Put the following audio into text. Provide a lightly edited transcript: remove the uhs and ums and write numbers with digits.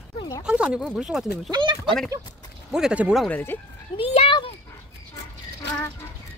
황소 아니고 물소 같은데, 물소? 아메리카 모르겠다. 쟤 뭐라고 그래야 되지? 미야오. 아.